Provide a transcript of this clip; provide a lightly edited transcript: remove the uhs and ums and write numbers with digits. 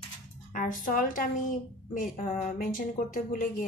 আর salt আমি mention করতে ভুলে গিয়েছি।